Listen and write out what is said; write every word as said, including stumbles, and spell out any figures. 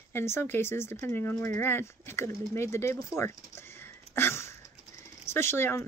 And in some cases, depending on where you're at, it could have been made the day before. Especially on